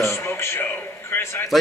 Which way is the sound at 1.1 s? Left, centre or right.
Left.